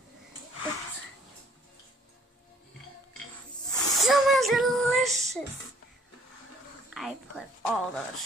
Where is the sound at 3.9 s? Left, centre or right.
Centre.